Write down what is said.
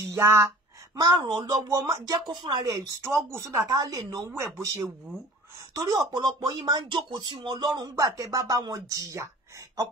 Jìyà, má ràn án lọ́wọ́, jẹ́ kó fúnra rẹ̀ struggle so that á lè náwó ẹ̀ bó ṣe wù ú, torí ọ̀pọ̀lọpọ̀ yín máa ń jókòó tí wọn lọ́rùn ńgbà tẹ́ bá bá wọn jìyà.